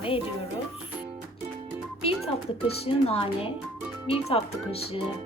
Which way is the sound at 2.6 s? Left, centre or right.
Left.